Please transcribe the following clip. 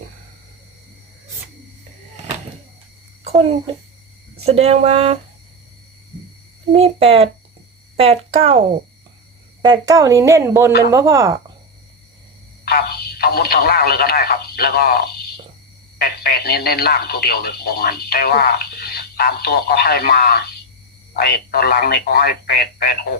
คนแสดงว่ามี889 89นี่เน้นบนแมันบ่พ่อ ครับทั้งบนทั้งล่างเลยก็ได้ครับ แล้วก็88นี่เน้นล่างตัวเดียวเลยของมัน แต่ว่าตามตัวก็ให้มา ไอ้ตอนหลังนี่ก็ให้886